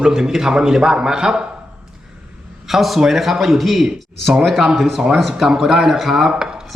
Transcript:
รวมถึงวิธีทำว่ามีอะไรบ้างมาครับ ข้าวสวยนะครับก็อยู่ที่ 200 กรัมถึง 250 กรัมก็ได้นะครับ